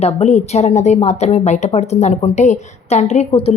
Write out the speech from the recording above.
డబ్బులు ఇచ్చారన్నదే మాత్రమే బయటపడుతుంది అనుకుంటే తండ్రి కూతురు.